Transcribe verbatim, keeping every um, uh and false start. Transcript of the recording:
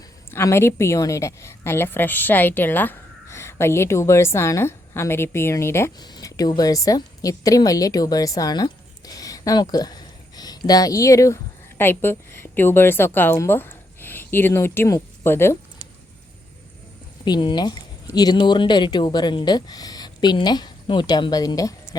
അമരി പിയോണിയുടെ നല്ല ഫ്രഷ് ആയിട്ടുള്ള വലിയ ട്യൂബേഴ്സാണ്. അമരി പിയോണിയുടെ ട്യൂബേഴ്സ് ഇത്രയും വലിയ ട്യൂബേഴ്സാണ്. നമുക്ക് ഇതാ ഈ ഒരു ടൈപ്പ് ട്യൂബേഴ്സൊക്കെ ആകുമ്പോൾ ഇരുന്നൂറ്റി മുപ്പത്, പിന്നെ ഇരുന്നൂറിന്റെ ഒരു ട്യൂബറുണ്ട്, പിന്നെ നൂറ്റമ്പതിന്റെ.